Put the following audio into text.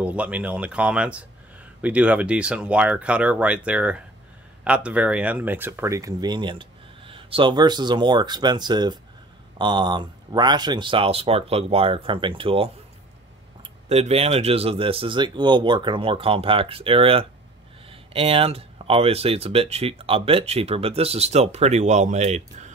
Let me know in the comments. We do have a decent wire cutter right there at the very end, makes it pretty convenient. So versus a more expensive ratcheting style spark plug wire crimping tool, the advantages of this is it will work in a more compact area, and obviously it's a bit cheaper, but this is still pretty well made.